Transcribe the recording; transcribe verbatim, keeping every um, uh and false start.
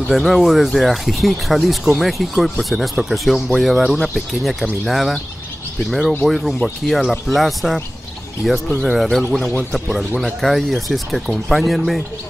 De nuevo desde Ajijic, Jalisco, México, y pues en esta ocasión voy a dar una pequeña caminada. Primero voy rumbo aquí a la plaza y ya después me daré alguna vuelta por alguna calle, así es que acompáñenme.